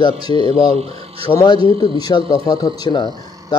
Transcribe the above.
যাচ্ছে এবং সময় যেহেতু বিশাল তফাৎ হচ্ছে না,